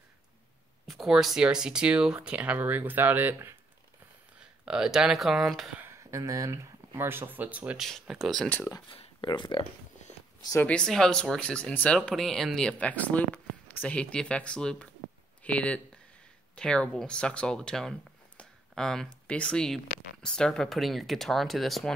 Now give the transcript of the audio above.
Of course, the RC2, can't have a rig without it. Dynacomp, and then Marshall foot switch that goes into the right over there. So basically how this works is instead of putting it in the effects loop, because I hate the effects loop, hate it, terrible, sucks all the tone. Basically you start by putting your guitar into this one.